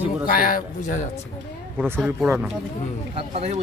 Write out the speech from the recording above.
কায়া বোঝা যাচ্ছে না। পুরো শরীর পোড়ানো।